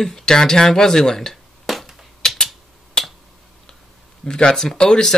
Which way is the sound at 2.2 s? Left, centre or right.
Centre.